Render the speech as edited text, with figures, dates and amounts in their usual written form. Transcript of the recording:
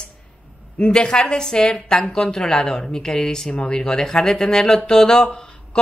Dejar de ser tan controlador, mi queridísimo Virgo, dejar de tenerlo todo